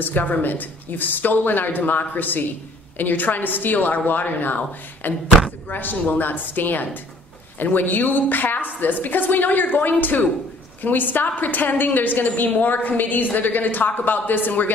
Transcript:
Government. You've stolen our democracy, and you're trying to steal our water now. And this aggression will not stand. And when you pass this, because we know you're going to, can we stop pretending there's going to be more committees that are going to talk about this and we're going